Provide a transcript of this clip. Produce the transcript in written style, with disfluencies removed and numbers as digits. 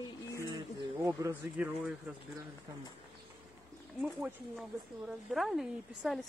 И Все эти образы героев разбирали там. Мы очень много чего разбирали и писали.